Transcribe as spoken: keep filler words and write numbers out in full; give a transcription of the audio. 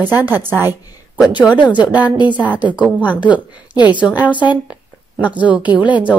Gian thật dài, quận chúa Đường Diệu Đan đi ra từ cung hoàng thượng, nhảy xuống ao sen. Mặc dù cứu lên rồi.